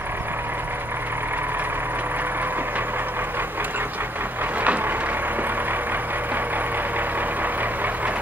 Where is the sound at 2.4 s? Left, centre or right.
Right.